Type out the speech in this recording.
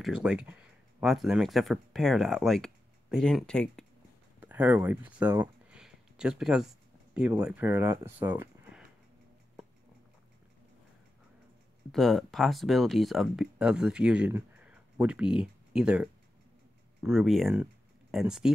Like, lots of them, except for Peridot. Like, they didn't take her away, so just because people like Peridot, so the possibilities of the fusion would be either Ruby and Steve.